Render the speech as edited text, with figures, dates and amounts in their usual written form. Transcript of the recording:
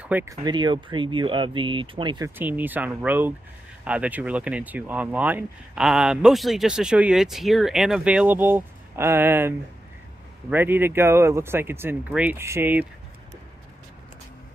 Quick video preview of the 2015 Nissan Rogue that you were looking into online. Mostly just to show you it's here and available, ready to go. It looks like it's in great shape.